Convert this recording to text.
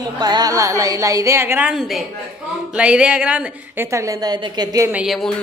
Para la idea grande. La idea grande. Esta Glenda desde que tío y me llevo un